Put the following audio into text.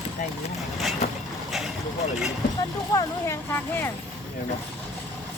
ได้อยู่ มันทุกคนรู้แหงคักแห้ง เห็นไหม